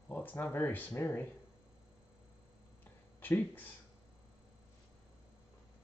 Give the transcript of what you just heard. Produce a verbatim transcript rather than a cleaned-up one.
Well, it's not very smeary. Cheeks.